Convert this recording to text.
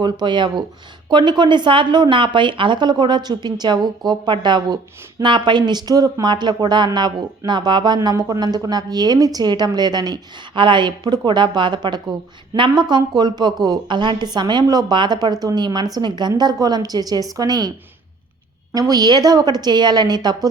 కోల్పోయావు. కొన్నిసార్లు నాపై అలకలు కూడా చూపించావు, కోప్పడ్డావు, నాపై నిష్ఠూరపు మాటలు కూడా అన్నావు. నా బాబాను నమ్ముకున్నందుకు నాకు ఏమీ చేయటం లేదని. అలా ఎప్పుడు కూడా బాధపడకు, నమ్మకం కోల్పోకు. అలాంటి సమయంలో బాధపడుతూ నీ మనసుని గందరగోళం చేసుకొని నువ్వు ఏదో ఒకటి చేయాలని తప్పు.